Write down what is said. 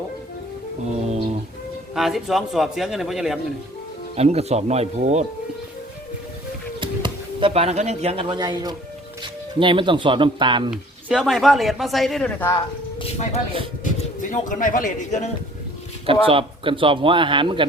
อ๋อ 52 สอบเสียเงินให้พ่อใหญ่แหลมอยู่นี่ อันนั้นก็สอบน้อยโพด แต่ป่านนั้นเขายังเถียงกันว่าใหญ่อยู่ ไงมันต้องสอบน้ำตาล เสียไม้พาเลทมาใส่ได้ด้วยนี่ท่าไม้พาเลทสิยกขึ้นไม้พาเลทอีกเทื่อนึง กันสอบหัวอาหารมันก็